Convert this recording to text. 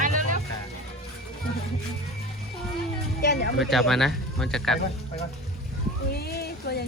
ไปจับมานะ มันจะกัด อุ้ยตัว